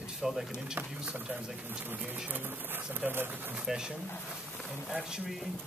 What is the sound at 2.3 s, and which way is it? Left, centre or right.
Speech, right.